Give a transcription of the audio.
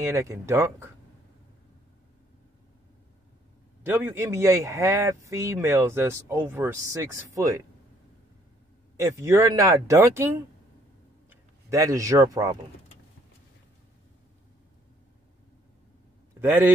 That can dunk. WNBA have females that's over 6 foot. If you're not dunking, that is your problem. That